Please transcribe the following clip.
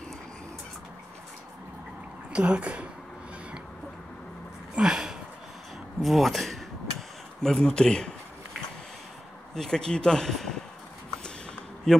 Так. Вот. Мы внутри. Здесь какие-то...